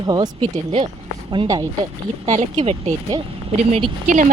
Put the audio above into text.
ഹോസ്പിറ്റലിൽ ഉണ്ടായിട്ട് ഈ തലയ്ക്ക് വെട്ടേറ്റ് ഒരു മെഡിക്കൽ.